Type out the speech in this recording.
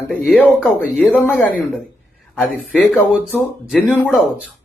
అంటే ఏ ఒక్క ఏదన్నా కానీ ఉండదు, అది ఫేక్ అవ్వచ్చు, జెన్యున్ కూడా అవ్వచ్చు.